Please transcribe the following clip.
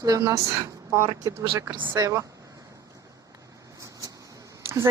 У нас в парку дуже красиво.